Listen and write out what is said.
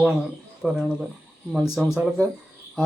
പറയണത്. മത്സ്യമാംസങ്ങളൊക്കെ.